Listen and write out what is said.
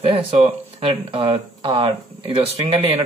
So ಇದು string ಅಲ್ಲಿ ಏನು.